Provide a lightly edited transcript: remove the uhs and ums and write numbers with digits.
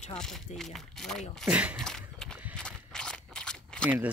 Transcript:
Top of the rail. We have the